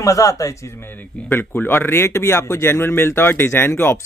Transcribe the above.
मजा आता है इस चीज में देखिए। बिल्कुल, और रेट भी आपको जेन्युइन मिलता है और डिजाइन के ऑप्शन।